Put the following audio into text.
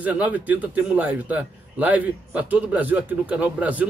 19h30 temos live, tá? Live para todo o Brasil aqui no canal Brasil.